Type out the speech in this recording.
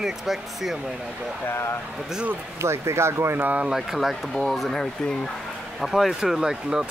Expect to see them right now, but yeah. But this is what like they got going on, like collectibles and everything. I'll probably do like little.